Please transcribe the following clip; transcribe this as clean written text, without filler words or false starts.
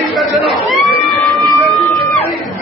Maintenant.